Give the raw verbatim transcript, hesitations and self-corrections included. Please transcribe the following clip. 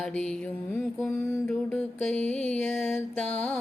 அடியும் குன்றுடுக்கையர்.